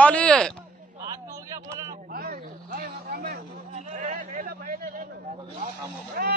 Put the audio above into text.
लिए।